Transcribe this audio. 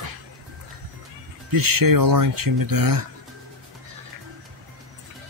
Bir şey olan kimi də.